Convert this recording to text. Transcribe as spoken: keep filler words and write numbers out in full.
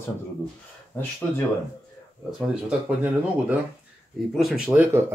Центр идут. Значит, что делаем? Смотрите, вот так подняли ногу, да, и просим человека.